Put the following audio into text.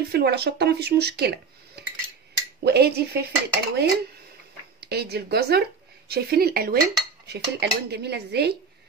فلفل ولا شطه مفيش مشكلة. وادي الفلفل الألوان، ادي الجزر. شايفين الألوان؟ شايفين الألوان جميلة إزاي؟